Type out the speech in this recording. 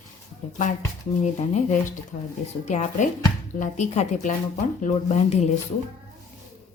આપણે 5 મિનિટ આને રેસ્ટ થવા દઈશું. ત્યાં આપણે પેલા તીખા થેપલાનો પણ લોટ બાંધી લેશું.